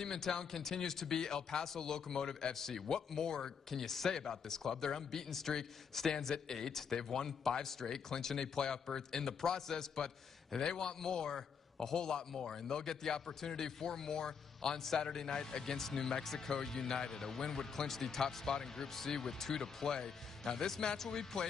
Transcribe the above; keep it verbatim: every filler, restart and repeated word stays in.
Team in town continues to be El Paso Locomotive F C. What more can you say about this club? Their unbeaten streak stands at eight. They've won five straight, clinching a playoff berth in the process, but they want more, a whole lot more, and they'll get the opportunity for more on Saturday night against New Mexico United. A win would clinch the top spot in Group C with two to play. Now, this match will be played.